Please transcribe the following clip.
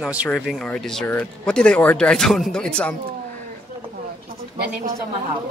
Now serving our dessert. What did I order? I don't know. It's The name is Tomahawk.